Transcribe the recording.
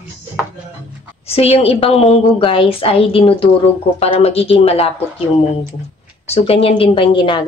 So yung ibang munggo guys ay dinudurog ko para magiging malapot yung munggo. So ganyan din ba yung ginagawa?